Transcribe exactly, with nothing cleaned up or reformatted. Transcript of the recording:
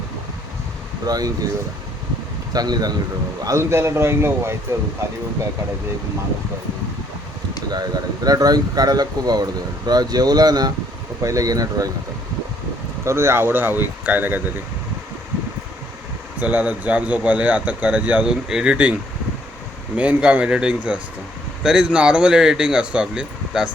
Drawing केली बघा, चांगली चांगली ड्रॉइंग. अजून त्याला ड्रॉइंगला व्हायचं, अजून खाली येऊन काय काढायचं, एक माणूस पाहिजे काय काढायचं. त्याला ड्रॉइंग काढायला खूप आवडतं. ड्रॉ जेवला ना तो पहिले घेणार ड्रॉइंग हातात. करू दे, आवड हवी काय ना काहीतरी. चला आता जाम झोप आले, आता करायची अजून एडिटिंग. मेन काम एडिटिंगचं असतं, तरीच नॉर्मल एडिटिंग असतो आपली जास्त.